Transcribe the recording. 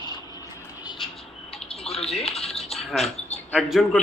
গুরুজি। হ্যাঁ, একজন করে।